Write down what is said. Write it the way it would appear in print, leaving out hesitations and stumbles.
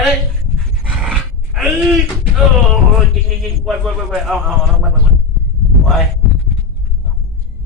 เอ้ยโอ้ยเก่งเก่งเก่งไวไวไวไวเอาเอาเอามันมันไว